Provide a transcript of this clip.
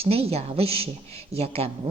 Явище, яке